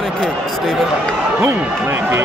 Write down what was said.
Kick, Steven. Boom, leg kick.